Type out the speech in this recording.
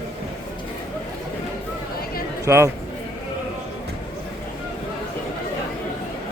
Sağ ol.